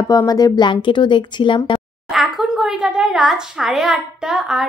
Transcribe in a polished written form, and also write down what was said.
তারপর আমাদের ব্ল্যাঙ্কেটও দেখছিলাম। এখন ঘড়ি কাটায় রাত 8:30, আর